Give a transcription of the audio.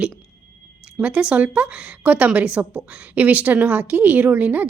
ಮತ್ತು ಸ್ವಲ್ಪ ಕೊತ್ತಂಬರಿ ಸೊಪ್ಪು, ಇವಿಷ್ಟನ್ನು ಹಾಕಿ ಈರುಳ್ಳಿನ.